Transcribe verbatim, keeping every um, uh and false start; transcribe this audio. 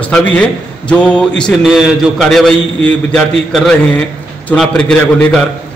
व्यवस्था भी है जो इस जो कार्यवाही विद्यार्थी कर रहे हैं चुनाव प्रक्रिया को लेकर।